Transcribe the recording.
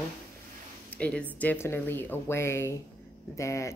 It is definitely a way that